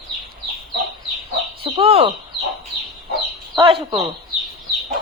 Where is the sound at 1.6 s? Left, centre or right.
Centre.